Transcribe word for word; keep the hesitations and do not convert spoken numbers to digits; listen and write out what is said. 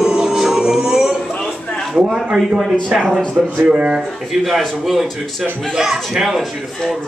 What are you going to challenge them to, Eric? If you guys are willing to accept, we'd like to challenge you to forward.